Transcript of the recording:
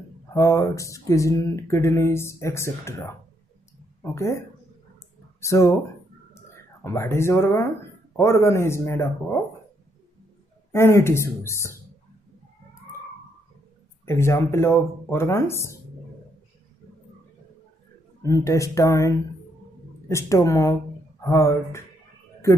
hearts, kidneys, etc. Okay, so what is organ? Organ is made up of any tissues. Example of organs: intestine, stomach, heart,